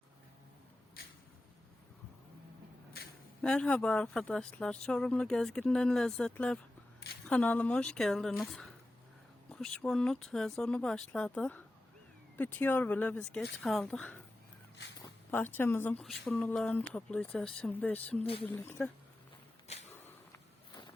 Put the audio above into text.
Merhaba arkadaşlar. Çorumlu Gezginden Lezzetler kanalıma hoş geldiniz. Kuşburnu sezonu başladı. Bitiyor bile, biz geç kaldık. Bahçemizin kuşburnularını toplayacağız şimdi eşimle birlikte.